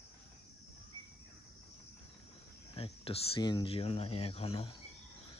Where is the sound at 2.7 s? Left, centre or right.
Left.